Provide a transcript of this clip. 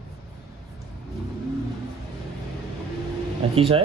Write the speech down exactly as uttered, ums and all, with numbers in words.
Aqui já é.